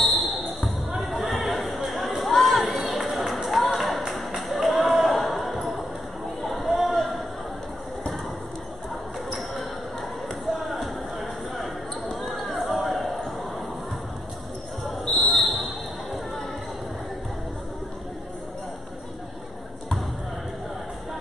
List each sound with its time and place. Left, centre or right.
0.0 s basketball bounce: centre
1.0 s chatter: centre
1.9 s a sound: centre
2.6 s run: centre
3.4 s music: centre
4.1 s a sound: centre
6.4 s chatter: centre
9.3 s a sound: centre
10.5 s basketball bounce: centre
15.0 s basketball bounce: centre